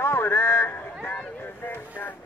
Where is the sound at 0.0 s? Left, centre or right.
Left.